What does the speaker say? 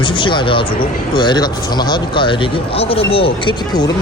점심시간이 돼가지고 또 에릭한테 전화하니까 에릭이 아 그래 뭐 KTP 오랜만에.